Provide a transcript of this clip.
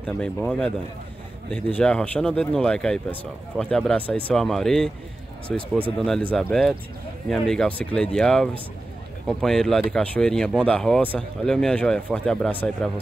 Também bom, medonho. Desde já, rochando o dedo no like aí, pessoal. Forte abraço aí, seu Amauri, sua esposa Dona Elizabeth, minha amiga Alcicleide Alves, companheiro lá de Cachoeirinha, Bom da Roça. Valeu, minha joia. Forte abraço aí pra você.